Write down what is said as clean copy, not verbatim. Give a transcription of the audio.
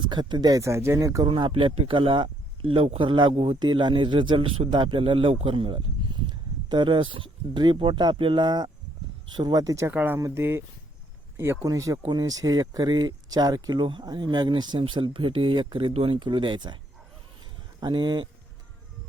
खत द्यायचं आहे, जेणेकरून आपल्या पिकाला लवकर लागू होतील आणि रिझल्टसुद्धा आपल्याला लवकर मिळेल. तर ड्रीप वॉटर आपल्याला सुरुवातीच्या काळामध्ये 19-19 हे एकरी 4 किलो आणि मॅग्नेशियम सल्फेट हे एकरी 2 किलो द्यायचं आहे. आणि